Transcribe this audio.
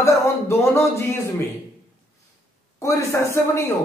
अगर उन दोनों जीन्स में कोई रिसेसिव नहीं होगा।